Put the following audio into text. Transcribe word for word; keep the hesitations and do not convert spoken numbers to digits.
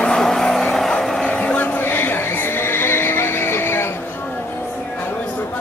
Cuatro Milla es el nombre con el que pueden encontrar a nuestro.